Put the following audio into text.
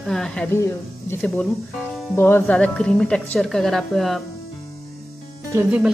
Heavy जिसे बोलूँ, बहुत ज़्यादा क्रीमी टेक्सचर का अगर आप क्लिनजिंग मिल्क।